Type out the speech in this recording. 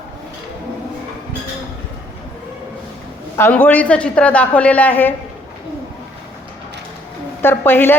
आंघोळीचं चित्र दाखवलेलं आहे. तर पहिल्या